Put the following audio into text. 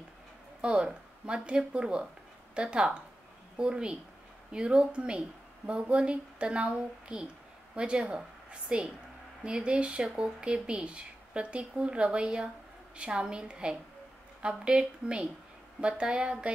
और मध्य पूर्व तथा पूर्वी यूरोप में भौगोलिक तनावों की वजह से निवेशकों के बीच प्रतिकूल रवैया शामिल है। अपडेट में बताया गया।